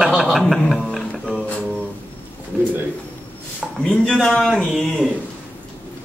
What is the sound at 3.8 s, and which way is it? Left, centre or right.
A man's voice, centre.